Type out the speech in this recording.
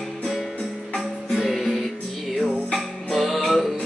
Dệt nhiều mơ.